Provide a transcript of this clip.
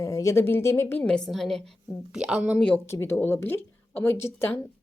Ya da bildiğimi bilmesin, hani bir anlamı yok gibi de olabilir. Ama cidden.